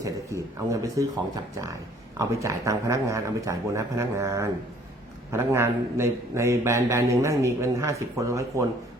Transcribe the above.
ศรษฐกิจ เอาเงินไปซื้อของจับจ่าย เอาไปจ่ายตังค์พนักงาน เอาไปจ่ายโบนัสพนักงาน พนักงานในแบรนด์แบรนด์หนึ่งนั่งมีเป็น50คน100คน